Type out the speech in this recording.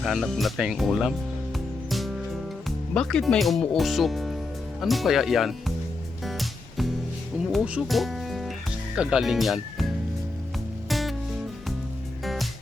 Hanap na tayong ulam. Bakit may umuusok? Ano kaya yan? Umuusok oh. Saan kagaling yan?